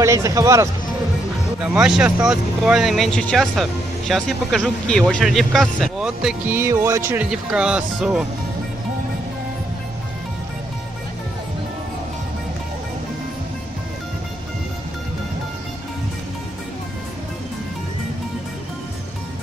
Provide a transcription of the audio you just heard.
Болеть за Хабаровск. До матча осталось буквально меньше часа. Сейчас я покажу, какие очереди в кассы. Вот такие очереди в кассу.